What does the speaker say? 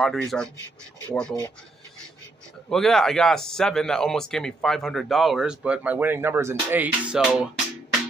Lotteries are horrible. Look at that. I got a 7 that almost gave me $500, but my winning number is an 8, so.